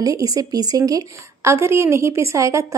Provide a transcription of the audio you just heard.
इसे पीसेंगे। अगर ये नहीं पिसाएगा।